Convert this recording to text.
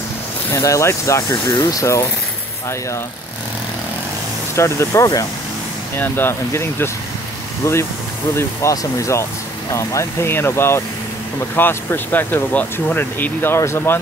And I liked Dr. Drew, so I started the program, and I'm getting just really, really awesome results. I'm paying about, from a cost perspective, about $280 a month.